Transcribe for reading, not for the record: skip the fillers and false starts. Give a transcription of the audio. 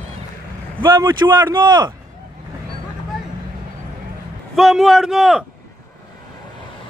Vamos, tio Arno! Vamos, Arno!